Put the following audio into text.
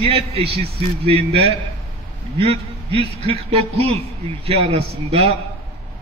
Cinsiyet eşitsizliğinde 149 ülke arasında.